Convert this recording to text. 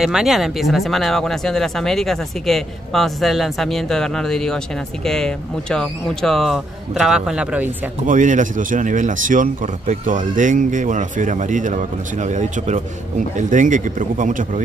Mañana empieza la semana de vacunación de las Américas, así que vamos a hacer el lanzamiento de Bernardo Irigoyen, así que mucho, mucho trabajo en la provincia. ¿Cómo viene la situación a nivel nación con respecto al dengue? Bueno, la fiebre amarilla, la vacunación había dicho, pero el dengue que preocupa a muchas provincias.